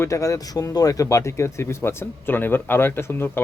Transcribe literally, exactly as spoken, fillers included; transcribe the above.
টাকা দিয়ে সুন্দর একটা বাটিকের থ্রি পিস পাচ্ছেন। চলুন এবার আরও একটা সুন্দর।